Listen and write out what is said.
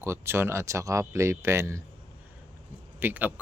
Kutson at saka playpen. Pick up.